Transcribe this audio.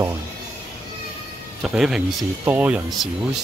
就比平時多人少。